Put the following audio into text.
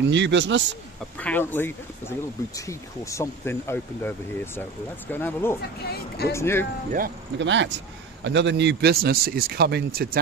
New business. Apparently there's a little boutique or something opened over here, so let's go and have a look. Looks new, yeah, look at that. Another new business is coming to